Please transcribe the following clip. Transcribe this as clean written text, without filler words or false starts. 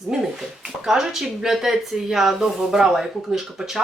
Змінити. Кажучи, в бібліотеці я довго обрала, яку книжку почати.